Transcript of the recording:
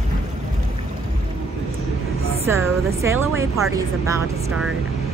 So the Sailaway party is about to start.